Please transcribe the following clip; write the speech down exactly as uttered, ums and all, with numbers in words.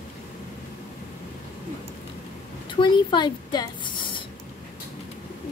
twenty-five deaths.